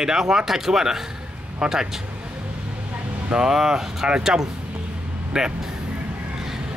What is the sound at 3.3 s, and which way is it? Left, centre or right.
Speech, centre.